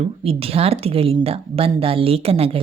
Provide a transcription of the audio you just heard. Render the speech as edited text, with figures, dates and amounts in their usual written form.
ವಿದ್ಯಾರ್ಥಿಗಳಿಂದ ಬಂದ ಲೇಖನಗಳ.